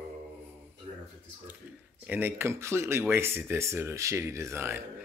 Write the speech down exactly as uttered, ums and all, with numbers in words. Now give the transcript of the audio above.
three hundred fifty square feet. And they completely wasted this sort of shitty design.